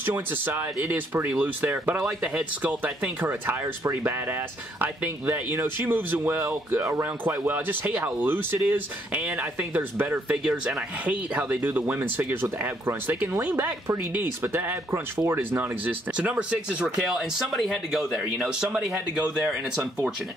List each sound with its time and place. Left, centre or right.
0.0 s speech: right; by 19.9 s centre